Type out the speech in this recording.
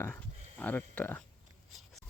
আরেকটা।